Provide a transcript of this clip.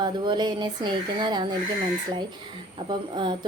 അതുപോലെ എന്നെ സ്നേഹിക്കുന്നവരാണെന്ന് എനിക്ക് മനസ്സിലായി. അപ്പം.